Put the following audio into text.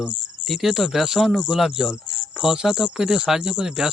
দ্বিতীয়ত বেসন ও গোলাপ জল। ফর্সা ত্বক পেতে সাহায্য করে।